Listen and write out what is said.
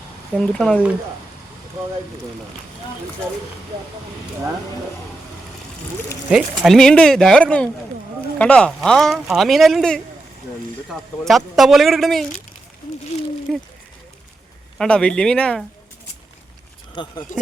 എന്തുട്ടാണത്? ഏയ്, അതിൽ മീനുണ്ട്. ദാ കിടക്കണു, കണ്ടോ? ആ മീനതിലുണ്ട്. ചത്ത പോലെ കിടക്കണ മീൻ കണ്ടോ? വലിയ മീനാ.